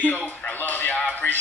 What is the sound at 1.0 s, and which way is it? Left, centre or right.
Music, left.